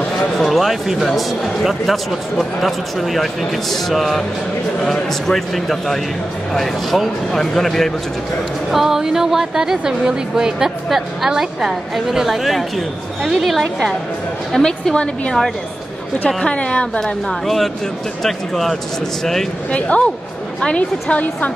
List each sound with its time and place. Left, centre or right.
0.4 s a man's voice: centre
3.9 s a man's voice: centre
5.2 s a man's voice: centre
8.7 s a woman's voice: centre
14.5 s a woman's voice: centre
17.0 s a man's voice: centre
19.7 s a woman's voice: left